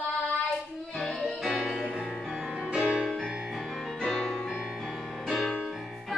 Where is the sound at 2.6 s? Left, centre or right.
Centre.